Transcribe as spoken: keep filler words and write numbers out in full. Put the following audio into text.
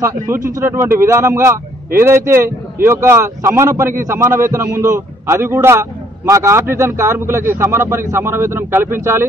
సూచించినటువంటి విధానంగా ఏదైతే ఈ యొక్క సమాన పనికి సమాన వేతనం ఉందో అది కూడా మాకు ఆర్టిజన్ కార్మికులకి సమాన పనికి సమాన వేతనం కల్పించాలి.